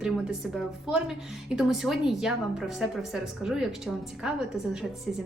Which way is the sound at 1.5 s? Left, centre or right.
Centre.